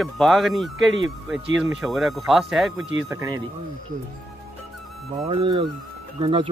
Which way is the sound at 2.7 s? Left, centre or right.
Right.